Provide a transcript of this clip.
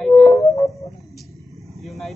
United.